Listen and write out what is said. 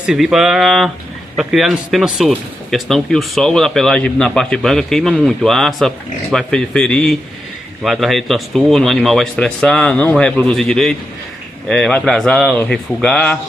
Servir para criar um sistema solto. Questão que o sol da pelagem na parte branca queima muito, assa, vai ferir, vai trazer transtorno, o animal vai estressar, não vai reproduzir direito, vai atrasar, refugar.